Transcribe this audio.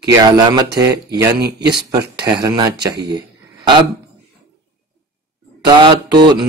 की अलामत है, यानी इस पर ठहरना चाहिए। अब ता तो।